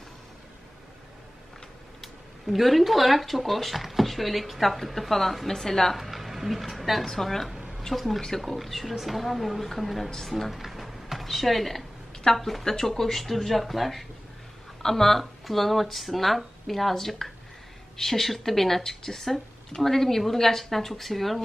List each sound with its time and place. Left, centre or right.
2.4 s speech: centre
5.5 s speech: centre
5.9 s speech: centre
8.2 s speech: centre
8.5 s speech: centre
10.0 s speech: centre
10.5 s a sound: centre
12.3 s speech: centre